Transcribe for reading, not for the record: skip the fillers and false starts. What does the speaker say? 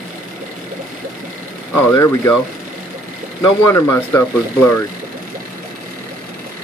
Oh, there we go. No wonder my stuff was blurry.